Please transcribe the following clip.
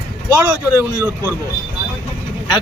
বড় জোরে অনুরোধ করব।